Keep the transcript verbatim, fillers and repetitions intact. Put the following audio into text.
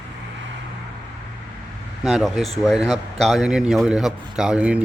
หน้าดอกสวยๆนะครับ กาวยังเหนียวๆอยู่เลยครับ กาวยังเห